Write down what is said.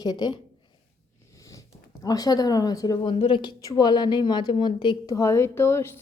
খেতে। অসাধারণ হয়েছিল বন্ধুরা, কিচ্ছু বলার নেই। মাঝে মধ্যে একটু হয়তো।